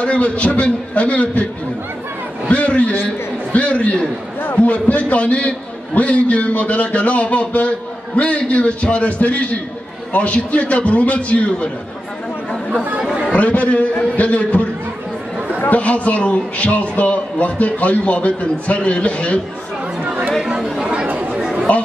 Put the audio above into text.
We çi bin em ê wê pêk bînin. Vê riyê ku we pêk anî wê hingê wê modela gela ava be, wê hingê wê çareserî jî aşitiyeke bi rûmet jî wê were. Rêberê gelê Kurd 2016 wextê qayûm avêtin ser Êlihê.